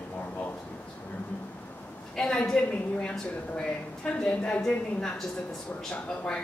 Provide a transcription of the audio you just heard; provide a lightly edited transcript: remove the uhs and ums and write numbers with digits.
More involved in this. And I did mean, you answered it the way I intended. I did mean not just at this workshop, but why